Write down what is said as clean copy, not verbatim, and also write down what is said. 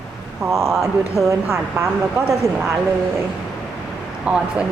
พอยูเทิร์นผ่านปั๊มแล้วก็จะถึงร้านเลย ออนเฟอร์